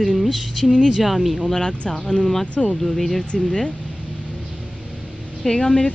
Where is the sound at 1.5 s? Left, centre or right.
Centre.